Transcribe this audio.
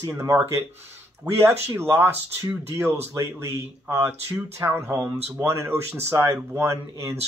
See in the market. We actually lost two deals lately, two townhomes, one in Oceanside, one in